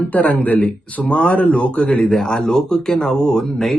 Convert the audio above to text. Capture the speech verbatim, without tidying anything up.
ಅಂತರಂಗದಲ್ಲಿ ಸುಮಾರು ಲೋಕಗಳಿದೆ. ಆ ಲೋಕಕ್ಕೆ ನಾವು ನೈಟ್.